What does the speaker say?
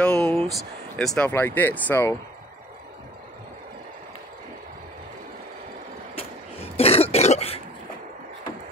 And stuff like that. So.